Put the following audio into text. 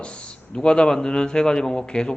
누가 다 만드는 세 가지 방법 계속.